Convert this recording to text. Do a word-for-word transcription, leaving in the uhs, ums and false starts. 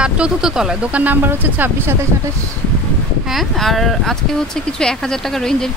আর চতুর্থ তলায়, দোকান নাম্বার হচ্ছে ছাব্বিশ সাতাশ আঠাশ। হ্যাঁ, আর আজকে হচ্ছে কিছু এক হাজার টাকা রেঞ্জের।